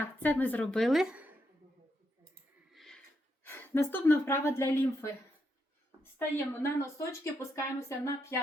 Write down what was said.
Так, це ми зробили. Наступна вправа для лімфи. Стаємо на носочки, опускаємося на п'ятки.